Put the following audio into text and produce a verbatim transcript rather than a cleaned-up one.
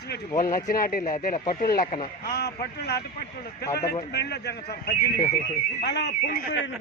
వాళ్ళు నచ్చినట్టు అదే పట్టుల లెక్కన. ఆ పట్టులు అటు పట్టులు పిల్లలు బండిలో జరుగుతారు పద్దెనిమిది మళ్ళా పుంగు.